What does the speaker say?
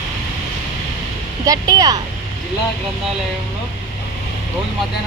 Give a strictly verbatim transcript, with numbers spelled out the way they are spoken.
గట్టిగా. జిల్లా గ్రంథాలయంలో రోజు మధ్యాహ్నం.